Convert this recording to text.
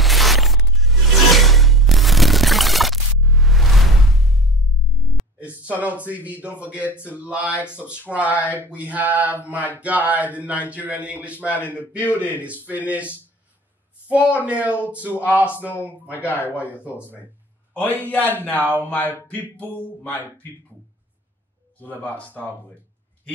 It's Tunnel TV. Don't forget to like, subscribe. We have my guy, the Nigerian Englishman, in the building. It's finished 4-0 to Arsenal. My guy, what are your thoughts, mate? Oh yeah, now, my people, my people. It's all about Starboy.